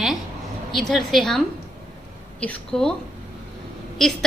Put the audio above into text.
इधर से हम इसको इस